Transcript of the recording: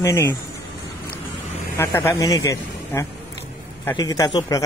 Mini, martabak mini guys ya. Tadi kita coba.